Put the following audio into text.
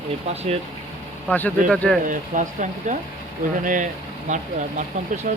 এই পাশের পাশে দুটা যে ফ্লাশ ট্যাঙ্কিটা, ওইখানে মাঠ কম্প্রেসার।